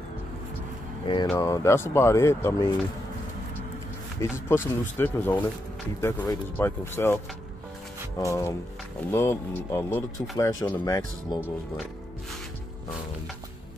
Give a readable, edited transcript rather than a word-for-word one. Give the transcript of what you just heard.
And that's about it. I mean, he just put some new stickers on it. He decorated his bike himself. A little too flashy on the Maxxis logos, but.